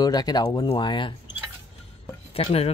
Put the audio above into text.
Đưa ra cái đầu bên ngoài á, cắt nó rất.